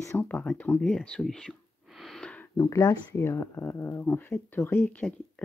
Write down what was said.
Par étrangler la solution. Donc là, c'est en fait.